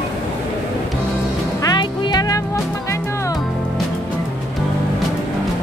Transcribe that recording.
Hi, Kuya Ram, huwag mag-ano.